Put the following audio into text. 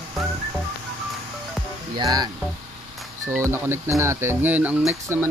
Yan. So, na-connect na natin. Ngayon, ang next naman